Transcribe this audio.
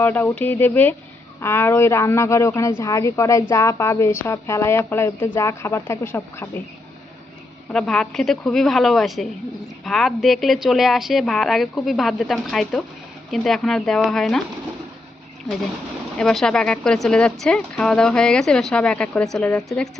উঠিয়ে দেবে। আর ওই রান্নাঘরে ওখানে ঝাড়ি কড়াই যা পাবে সব ফেলাইয়া ফেলাইয়া যা খাবার থাকবে সব খাবে। ওরা ভাত খেতে খুবই ভালোবাসে, ভাত দেখলে চলে আসে। ভাত আগে খুবই ভাত দিতাম খাইতো, কিন্তু এখন আর দেওয়া হয় না। ওই যে এবার সব এক এক করে চলে যাচ্ছে, খাওয়া দাওয়া হয়ে গেছে, এবার সব এক এক করে চলে যাচ্ছে, দেখছো।